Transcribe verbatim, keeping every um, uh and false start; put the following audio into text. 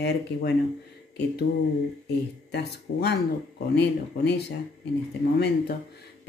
Que bueno, que tú estás jugando con él o con ella en este momento.